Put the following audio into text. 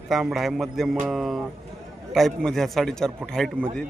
तांबडा आहे, मध्यम टाईपमध्ये आहे, 4.5 फूट हाईटमध्ये.